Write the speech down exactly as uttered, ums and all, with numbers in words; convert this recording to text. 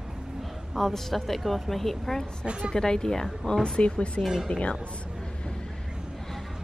All the stuff that go with my heat press. That's a good idea. Well, we'll see if we see anything else.